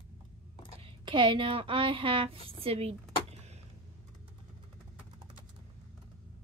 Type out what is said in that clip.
Okay, now I have to be.